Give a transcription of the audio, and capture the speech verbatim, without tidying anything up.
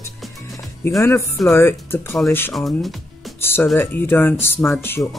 You're going to float the polish on so that you don't smudge your